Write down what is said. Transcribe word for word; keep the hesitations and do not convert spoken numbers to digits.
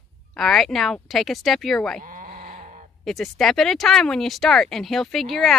All right, now take a step your way. It's a step at a time when you start, and he'll figure out.